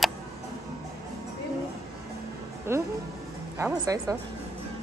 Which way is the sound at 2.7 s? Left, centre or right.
Centre.